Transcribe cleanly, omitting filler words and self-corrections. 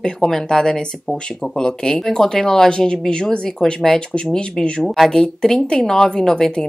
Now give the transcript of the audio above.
Comentada nesse post que eu coloquei. Eu encontrei na lojinha de bijus e cosméticos Miss Biju, paguei R$ 39,99.